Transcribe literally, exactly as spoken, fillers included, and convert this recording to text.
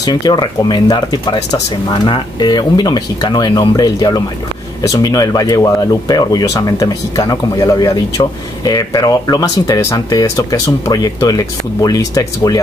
Quiero recomendarte para esta semana eh, un vino mexicano de nombre El Diablo Mayor. Es un vino del Valle de Guadalupe, orgullosamente mexicano, como ya lo había dicho. Eh, pero lo más interesante de esto, que es un proyecto del exfutbolista, ex goleador.